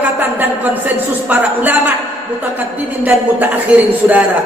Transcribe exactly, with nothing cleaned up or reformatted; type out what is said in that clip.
Dan konsensus para ulama mutaqaddimin dan mutaakhirin, saudara.